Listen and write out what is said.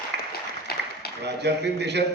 राज्यातली देशात.